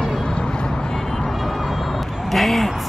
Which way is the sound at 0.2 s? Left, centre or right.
Left.